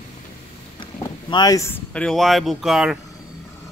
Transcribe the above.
Nice, reliable car.